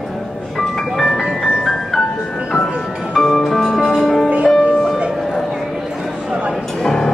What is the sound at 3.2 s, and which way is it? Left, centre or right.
Music, centre.